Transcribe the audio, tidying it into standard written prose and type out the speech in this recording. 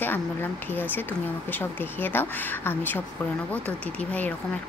আমি বললাম ঠিক আছে, তুমি আমাকে সব দেখিয়ে দাও, আমি সব করে নেবো। তো দিদিভাই এরকম একটা।